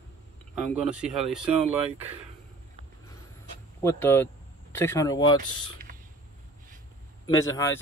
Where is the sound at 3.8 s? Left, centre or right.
Centre.